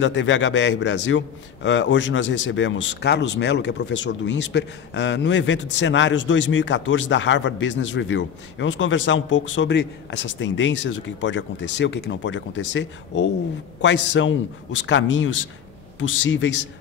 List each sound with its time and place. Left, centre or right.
0.0 s a man's voice: left